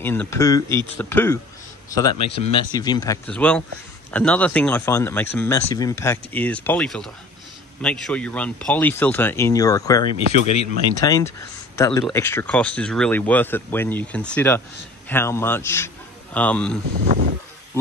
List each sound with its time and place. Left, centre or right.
0.0 s speech: centre
2.2 s speech: centre
10.5 s speech: left
11.0 s speech: centre
17.0 s a sound: right